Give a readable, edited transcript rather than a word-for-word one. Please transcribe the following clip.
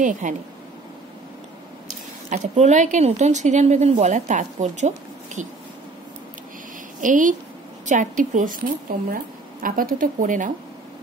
এখানে। আচ্ছা, প্রলয়কে নূতন সৃজন বেদন বলার তাৎপর্য কি? এই চারটি প্রশ্ন তোমরা আপাতত করে নাও।